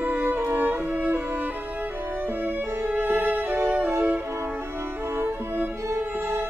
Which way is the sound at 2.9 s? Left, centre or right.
Right.